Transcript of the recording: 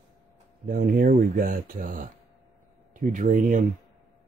Down here we've got two geranium.